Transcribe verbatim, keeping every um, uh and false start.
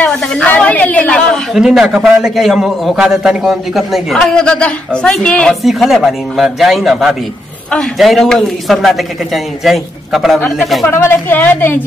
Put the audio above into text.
सुनी ना, कपड़ा लेके आई, हम होका दे तनी, कोनो दिक्कत नहीं के। आयो दादा। सही के। और सीखले बानी, म- जाई ना भाभी, जाई रहुआ, ई सब ना देखे के चाहिए, जाई कपड़ा लेके आई। कपड़वा लेके आए दे।